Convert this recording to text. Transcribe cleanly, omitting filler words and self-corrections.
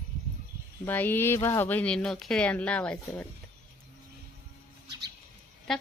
बाई, भावा बहिणींनो, खिळ्यान लावायचं वाटतं.